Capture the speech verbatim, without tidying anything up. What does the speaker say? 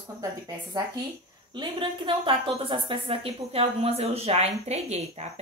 Quantidade de peças aqui. Lembrando que não tá todas as peças aqui, porque algumas eu já entreguei, tá?